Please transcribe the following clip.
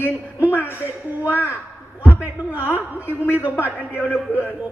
นมึงมาเบ็ดกูอ่ะ ว่าเป็ดมึงเหรอ นี่กูมีสมบัติอันเดียวนะเพื่อน